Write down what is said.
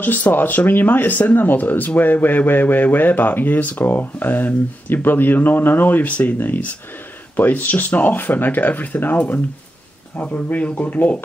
I just thought, I mean, you might have seen them others way, way, way, way, way back years ago. You probably, you know, and I know you've seen these, but it's just not often I get everything out and have a real good look.